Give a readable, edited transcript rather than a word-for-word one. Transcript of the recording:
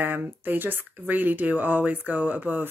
They just really do always go above.